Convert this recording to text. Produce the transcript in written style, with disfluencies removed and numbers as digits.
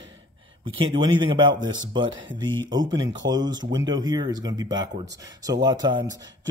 We can't do anything about this, but the open and closed window here is going to be backwards. So a lot of times,